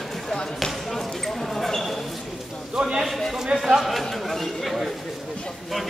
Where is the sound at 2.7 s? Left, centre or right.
Right.